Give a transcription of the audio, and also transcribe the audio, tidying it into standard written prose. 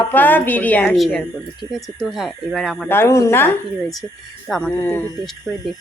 Biryani. Share করবে, ঠিক আছে? তো হ্যাঁ, এবার আমার দারুণ না? বাকি রয়েছে, তো আমাকে তো একটু টেস্ট করে।